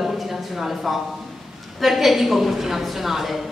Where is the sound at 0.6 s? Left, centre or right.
Centre.